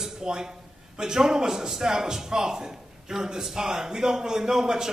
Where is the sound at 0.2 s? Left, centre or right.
Centre.